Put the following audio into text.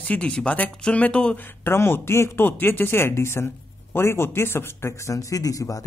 सीधी सी बात है, एक्चुअल में तो टर्म होती है, एक तो होती है जैसे एडिशन और एक होती है सब्सट्रैक्शन, सीधी सी बात।